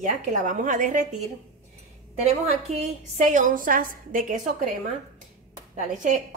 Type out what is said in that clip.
Que la vamos a derretir. Tenemos aquí 6 onzas de queso crema, la leche.